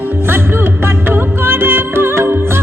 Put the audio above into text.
পাটু পাটু করে মন।